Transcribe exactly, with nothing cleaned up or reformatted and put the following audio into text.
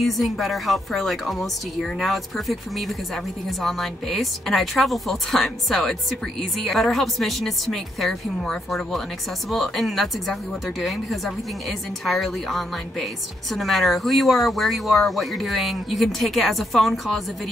Using BetterHelp for like almost a year now. It's perfect for me because everything is online based and I travel full time, so it's super easy. BetterHelp's mission is to make therapy more affordable and accessible, and that's exactly what they're doing because everything is entirely online based. So no matter who you are, where you are, what you're doing, you can take it as a phone call, as a video.